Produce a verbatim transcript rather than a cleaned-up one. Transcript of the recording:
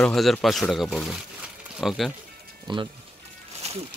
হাজার পাঁচশো টাকা পড়বে। ওকে, ওনার।